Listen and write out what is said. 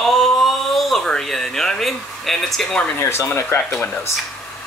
All over again, you know what I mean? And it's getting warm in here, so I'm gonna crack the windows.